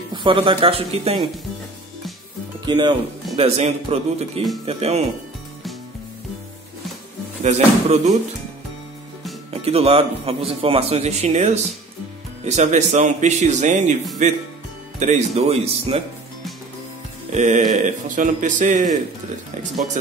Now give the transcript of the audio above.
Por fora da caixa aqui tem aqui, né, o desenho do produto aqui, tem até um desenho do produto. Aqui do lado algumas informações em chinês. Essa é a versão PXN V32, né? Funciona no PC, Xbox.